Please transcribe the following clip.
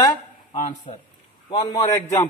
Answer. One more example.